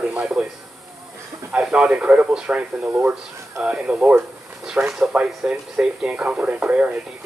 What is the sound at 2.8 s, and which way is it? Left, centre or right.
Speech, right.